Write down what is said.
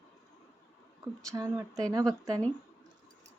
खूप छान वाटतंय ना बघताना.